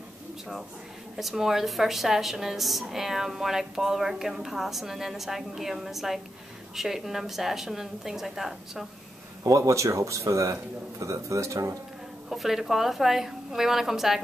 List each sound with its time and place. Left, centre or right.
1.1 s a woman's voice: centre
9.4 s a man's voice: right
12.3 s a woman's voice: centre